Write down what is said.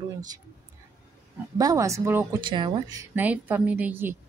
Bulungi. Bbaawo asobola okukyawa, naye famire ye.